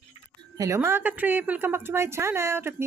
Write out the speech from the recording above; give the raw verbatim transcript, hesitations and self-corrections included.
Hello mga ka-trip! Welcome back to my channel, Trip.